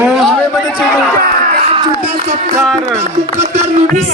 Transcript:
हवेमध्ये चेंडू. 4 रन. मुकद्दर.